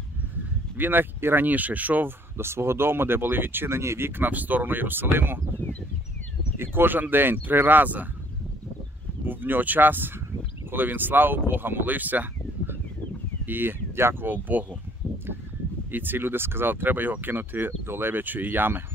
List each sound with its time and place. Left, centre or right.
0.7 s speech: right
2.3 s speech: right
3.7 s speech: right
4.2 s speech: right
6.6 s speech: right
9.2 s speech: right
13.5 s speech: right
15.9 s speech: right